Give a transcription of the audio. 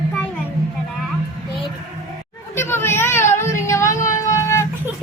மிட்டாய் வாங்கி தர. குட்டி பாப்பா, ஏன் அழுகுறீங்க? வாங்க வாங்க வாங்க.